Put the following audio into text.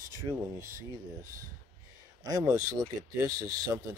It's true when you see this. I almost look at this as something.